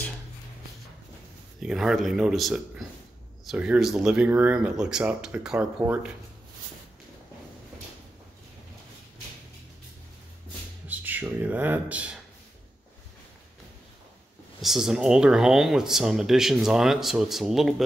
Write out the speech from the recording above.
You can hardly notice it. So here's the living room. It looks out to the carport. Just show you that. This is an older home with some additions on it, so it's a little bit